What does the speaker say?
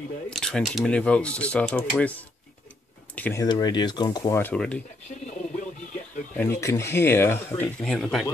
20 millivolts to start off with. You can hear the radio's gone quiet already. And you can hear, I don't know if you can hear in the background.